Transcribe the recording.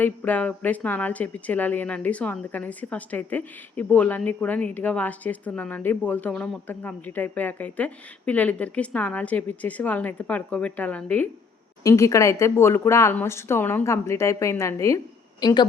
ఇప్పుడే స్నానాలు చేపించేలా లేనండి. సో అందుకనేసి ఫస్ట్ అయితే ఈ బోల్ అన్నీ కూడా నీట్గా వాష్ చేస్తున్నానండి. బోల్ తోమడం మొత్తం కంప్లీట్ అయిపోయాకైతే పిల్లలిద్దరికి స్నానాలు చేపించేసి వాళ్ళని అయితే పడుకోబెట్టాలండి. ఇంక ఇక్కడైతే బోల్ కూడా ఆల్మోస్ట్ తోమడం కంప్లీట్ అయిపోయిందండి. ఇంకా.